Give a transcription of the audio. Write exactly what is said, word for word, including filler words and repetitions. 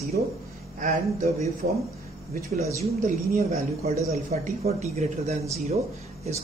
zero, and the waveform which will assume the linear value called as alpha t for t greater than zero is.